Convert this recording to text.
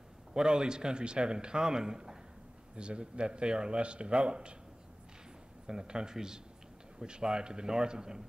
What all these countries have in common is that they are less developed than the countries which lie to the north of them.